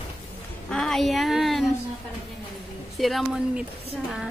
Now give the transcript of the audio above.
Ah, ayan. Si Ramon Mitra.